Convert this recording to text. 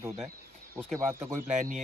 होता है। उसके बाद का कोई प्लान नहीं है।